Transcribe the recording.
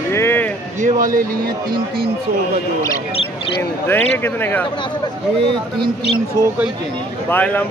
ये वाले लिए 300-300 का जोड़ा। तीन देंगे कितने का? ये 300-300 का ही देंगे। मोबाइल।